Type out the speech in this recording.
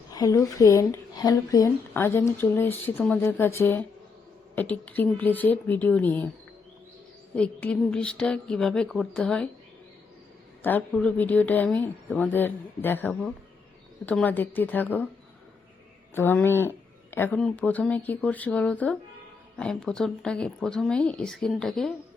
Hello friend, আজ আমি চলে এসেছি তোমাদের কাছে একটি ক্রিম ব্লিচের ভিডিও নিয়ে। এই ক্রিম ব্লিচটা কীভাবে করতে হয় তার পুরো ভিডিওটা আমি তোমাদের দেখাবো, তোমরা দেখতে থাকো। তো আমি এখন প্রথমে কি করছি বলো তো, আমি প্রথমেই স্কিনটাকে